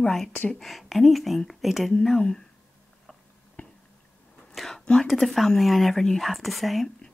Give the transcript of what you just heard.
Right to anything they didn't know. What did the family I never knew have to say?